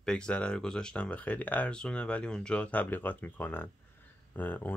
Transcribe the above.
بگذره رو گذاشتم و خیلی ارزونه، ولی اونجا تبلیغات می‌کنن. اون.